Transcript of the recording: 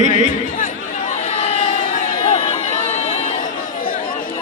8.